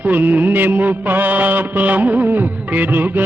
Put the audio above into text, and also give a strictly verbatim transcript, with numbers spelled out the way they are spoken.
పుణ్యము పాపము ఎరుగ.